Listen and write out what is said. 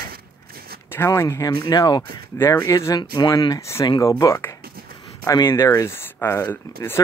Telling him, no, there isn't one single book. I mean, there is